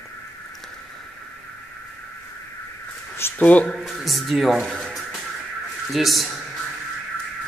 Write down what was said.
Что сделал? Здесь.